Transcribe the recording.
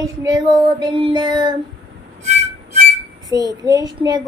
Krishna Govind Shri Krishna.